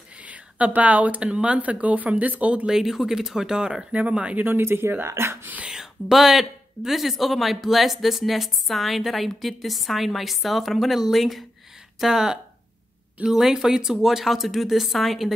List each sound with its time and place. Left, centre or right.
0.2 s speech: right
2.6 s speech: centre
4.1 s speech: right
4.5 s speech: right
5.7 s speech: centre
12.0 s speech: centre